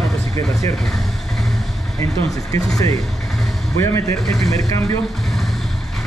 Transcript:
Motocicleta, ¿cierto? Entonces, ¿qué sucede? Voy a meter el primer cambio.